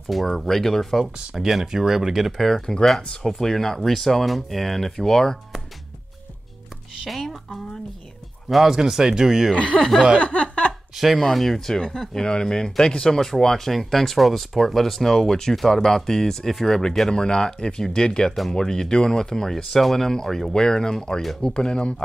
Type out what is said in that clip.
For regular folks. Again, if you were able to get a pair, congrats. Hopefully you're not reselling them. And if you are, shame on you. Well, I was gonna say do you, but shame on you too. You know what I mean? Thank you so much for watching. Thanks for all the support. Let us know what you thought about these, if you're able to get them or not. If you did get them, what are you doing with them? Are you selling them? Are you wearing them? Are you hooping in them?